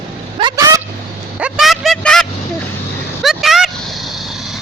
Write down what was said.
เบตัดเบตัดเบตัดเบตัด